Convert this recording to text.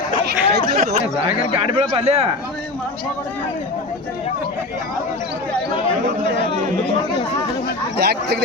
ಜಾಗರಿಗೆ ಆಡ್ಬಿಡಪ್ಪ ಅಲ್ಲೇ. ಯಾಕೆ?